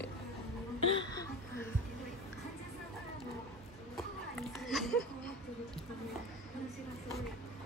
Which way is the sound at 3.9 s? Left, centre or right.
Centre.